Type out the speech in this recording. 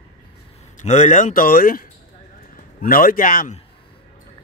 Người lớn tuổi nổi chàm.